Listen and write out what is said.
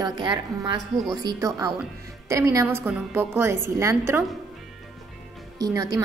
Va a quedar más jugosito aún. Terminamos con un poco de cilantro y no te